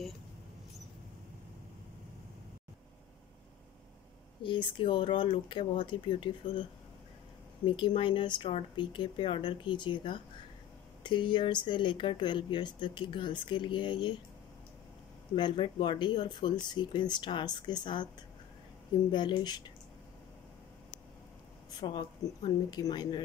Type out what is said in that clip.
ये इसकी overall look है, बहुत ही ब्यूटीफुल। mickeyminers.pk पे ऑर्डर कीजिएगा। 3 इयर्स से लेकर 12 इयर्स तक की गर्ल्स के लिए है ये। वेलवेट बॉडी और full sequence stars के साथ embellished frock on Mickey Miners.